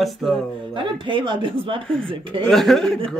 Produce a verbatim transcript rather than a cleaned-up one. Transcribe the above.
Though. Like, I didn't pay my bills. My bills are paid.